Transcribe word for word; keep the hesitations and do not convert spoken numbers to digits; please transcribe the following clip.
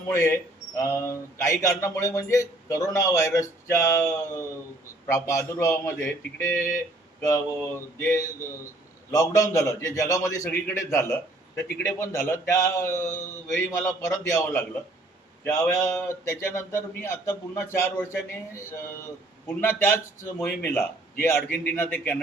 मुळे अं, काही कारणामुळे म्हणजे करोना व्हायरसच्या प्रा- प्रादुर्भावामध्ये तिकडे क- जे लॉकडाऊन झालं, जे जगामध्ये सगळीकडेच झालं, तर तिकडे पण झालं. त्या वेळी मला परत यावं लागलं. त्यावेळा त्याच्यानंतर मी आता पुन्हा चार वर्षांनी अं, पुन्हा त्याच मोहिमेला, जे अर्जेंटिना ते कॅनडा.